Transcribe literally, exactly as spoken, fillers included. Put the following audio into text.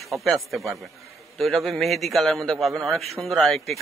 শপে আসতে পারবেন। তো এটা হবে মেহেদি কালার মধ্যে পাবেন, অনেক সুন্দর আরেকটি।